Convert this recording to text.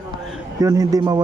Yun, hindi mawala.